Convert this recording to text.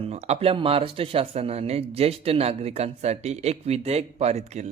आपल्या महाराष्ट्र शासनाने ज्येष्ठ नागरिकांसाठी एक विधेयक पारित केले.